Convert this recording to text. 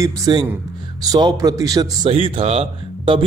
सिंह 100% सही था, तभी।